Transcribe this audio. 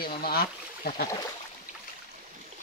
Mamaak.